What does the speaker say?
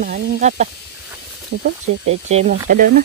Mà nhưng ta có chế để chế mà cái đó nó.